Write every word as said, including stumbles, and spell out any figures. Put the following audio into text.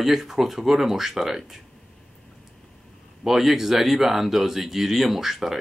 یک پروتکل مشترک، با یک ضریب اندازه‌گیری مشترک.